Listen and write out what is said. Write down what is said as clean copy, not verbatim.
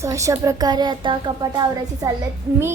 So अशा प्रकारे आता कपाट आवरायची चाललेत. मी.